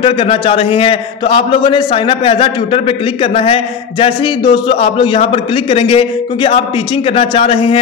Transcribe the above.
करना चाह रहे हैं तो आप लोगों ने sign up as a tutor पे क्लिक करना है। जैसे ही दोस्तों आप लोग यहाँ पर क्लिक करेंगे, क्योंकि आप टीचिंग करना चाह रहे हैं।